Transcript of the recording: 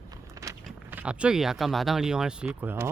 앞쪽에 약간 마당을 이용할 수 있고요.